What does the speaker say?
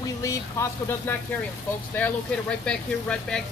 We leave, Costco does not carry them, folks. They are located right back here, red bags.